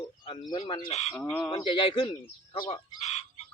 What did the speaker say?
อันเหมือนมันน่ะ อ๋อ มันจะใหญ่ขึ้นเขาก็